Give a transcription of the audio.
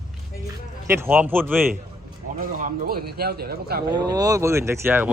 เฮ็ดหอมพูดเว้ย หอมแล้วก็หอมเดี๋ยวว่าอื่นแถวเดี๋ยวแล้วบ่กล้าไป โอ้ยบ่อื่นจักเสียก็